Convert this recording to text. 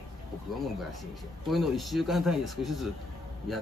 奥歯もブラッシングして、こういうのを1週間単位で少しずつや。